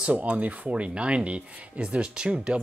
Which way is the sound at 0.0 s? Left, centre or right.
Right.